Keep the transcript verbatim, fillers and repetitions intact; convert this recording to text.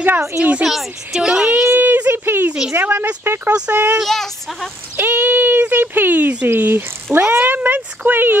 Go easy, easy peasy. Is that what Miss Pickrell says? Yes. Uh-huh. Easy peasy. Lemon squeezy.